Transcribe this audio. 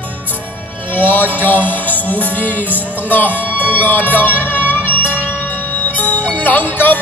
Wajah sunyi setengah tengadah, menangkap.